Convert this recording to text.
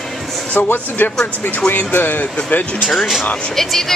So what's the difference between the vegetarian option? It's either